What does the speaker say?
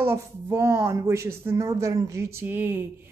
Of Vaughan, which is the northern GTA.